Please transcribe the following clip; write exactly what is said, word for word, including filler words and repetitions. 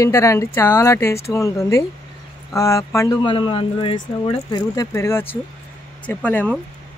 తింటారండి, చాలా టేస్ట్గా ఉంటుంది. ఆ పండు మనం అందులో వేసినా కూడా పెరిగితే పెరగచ్చు, చెప్పలేము.